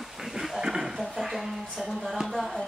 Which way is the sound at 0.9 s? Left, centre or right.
Centre.